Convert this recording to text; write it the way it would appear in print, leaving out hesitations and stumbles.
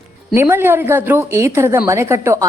ನಿಮ್ಮಲ್ಲಿ ಯಾರಿಗಾದ್ರೂ ಈ ತರದ ಮನೆ ಕಟ್ಟೋ